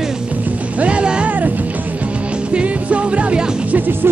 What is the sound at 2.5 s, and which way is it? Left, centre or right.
Music, right.